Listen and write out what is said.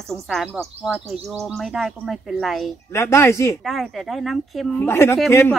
สงสารบอกพอเถอะโยมไม่ได้ก็ไม่เป็นไร แล้วได้สิ ได้แต่ได้น้ำเค็ม ได้น้ำเค็ม